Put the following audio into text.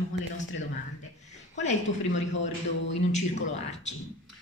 Con le nostre domande. Qual è il tuo primo ricordo in un circolo Arci?